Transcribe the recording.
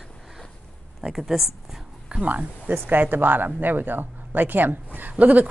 Like this, come on, this guy at the bottom. There we go. Like him. Look at the